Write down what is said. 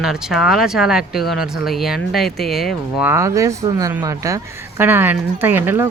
చాలా చాలా యాక్టివ్గా ఉన్నారు. అసలు ఎండ అయితే వాగేస్తుంది అనమాట. కానీ అంత ఎండలో.